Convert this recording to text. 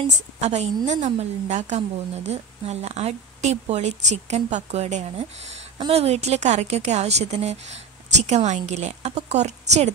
അപ്പോൾ ഇന്ന് നമ്മൾ ഉണ്ടാക്കാൻ പോകുന്നത് നല്ല അടിപൊളി ചിക്കൻ പക്കോടയാണ്. നമ്മൾ വീട്ടിൽ കറിക്കൊക്കെ ആവശ്യത്തിന് ചിക്കൻ വാങ്ങിക്കില്ലേ, അപ്പോൾ കുറച്ചെടുത്ത്.